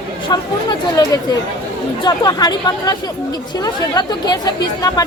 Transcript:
সম্পূর্ণ চলে গেছে। যত হাঁড়ি পাতলা ছিল সেগুলো তো গেছে, বিছনা।